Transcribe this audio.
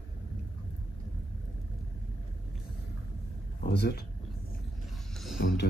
How is it?